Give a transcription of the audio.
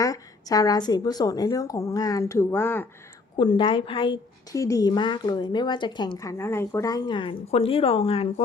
ชาวราศีพฤษภในเรื่องของงานถือว่าคุณได้ไพ่ที่ดีมากเลย ไม่ว่าจะแข่งขันอะไรก็ได้งาน คนที่รองานก็